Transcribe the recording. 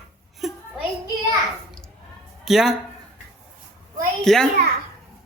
ક્યાં? ક્યાં?